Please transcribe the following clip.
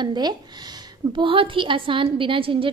बहुत ही आसान, बिना झंझट।